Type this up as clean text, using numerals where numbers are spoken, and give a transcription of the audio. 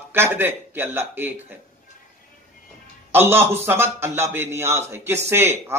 कह दे कि अल्लाह एक है। अल्लाहुस समद, अल्लाह बेनियाज है। किससे?